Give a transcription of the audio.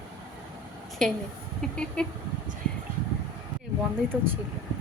খেয়ে নে। বন্ধই তো ছিল।